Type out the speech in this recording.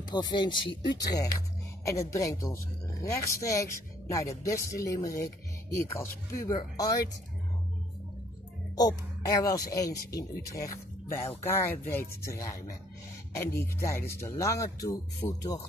Provincie Utrecht. En het brengt ons rechtstreeks naar de beste limerick die ik als puber ooit op Er was eens in Utrecht bij elkaar heb weten te rijmen. En die ik tijdens de lange voettocht.